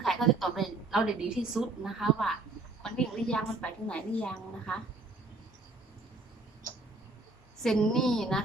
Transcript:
ใครเขาจะตอบเราได้ดีที่สุดนะคะ ว่ามันวิ่งหรือยังมันไปถึงไหนหรือยังนะคะ เส้นนี้นะ